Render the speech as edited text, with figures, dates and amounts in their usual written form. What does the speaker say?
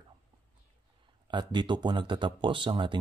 At dito po nagtatapos ang ating